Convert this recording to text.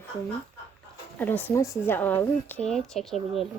Arasına sizi alalım ki çekebilelim.